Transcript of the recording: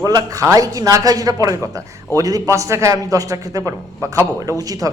রসগোল্লা খাই কি না খাই সেটা পরের কথা, ও যদি 5টা খায় আমি 10টা খেতে পারবো বা খাবো, এটা উচিত হবে।